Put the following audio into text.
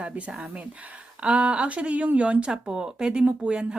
Sa amin. Actually, yung yoncha po, pwede mo po yan.